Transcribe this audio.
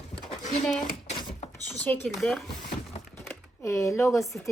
Yine şu şekilde logo.